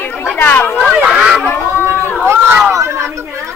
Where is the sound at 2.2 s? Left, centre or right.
Right.